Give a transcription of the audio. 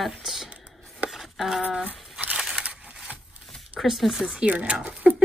Christmas is here now.